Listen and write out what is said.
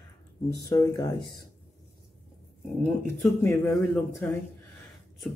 I'm sorry, guys. It took me a very long time to